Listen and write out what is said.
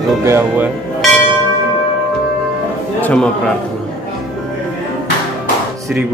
रुक गया हुआ है। क्षमा प्रार्थना। श्री।